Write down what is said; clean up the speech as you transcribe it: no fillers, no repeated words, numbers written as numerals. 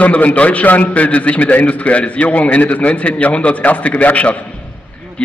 Insbesondere in Deutschland bildete sich mit der Industrialisierung Ende des 19. Jahrhunderts erste Gewerkschaften. Die